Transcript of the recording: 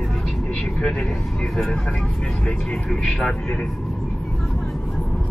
İçin teşekkür ederiz. Sizlere Sun Express ile keyifli uçuşlar dileriz.